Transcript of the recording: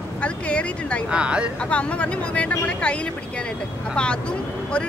അത് കേറിയിട്ടുണ്ടായില്ല. അപ്പൊ അമ്മ പറഞ്ഞു വേണ്ട മോളെ കയ്യിൽ പിടിക്കാനായിട്ട്. അപ്പൊ അതും ഒരു